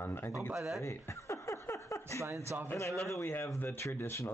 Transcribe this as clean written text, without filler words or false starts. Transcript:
I think it's great. Science officer. And I love that we have the traditional.